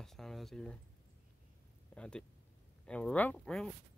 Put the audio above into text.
Last time I was here. I think, and we're right.